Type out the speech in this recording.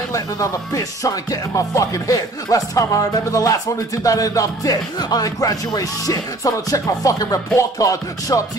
Ain't letting another bitch try and get in my fucking head. Last time I remember the last one who did that ended up dead. I ain't graduate shit, so don't check my fucking report card. Show up to